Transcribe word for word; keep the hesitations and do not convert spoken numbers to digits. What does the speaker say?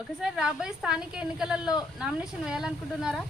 ఒకసారి రాబోయే స్థానిక ఎన్నికలలో నామినేషన్ వేయాలనుకుంటున్నారా?